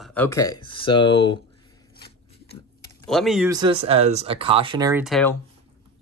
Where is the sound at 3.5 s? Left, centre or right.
Centre.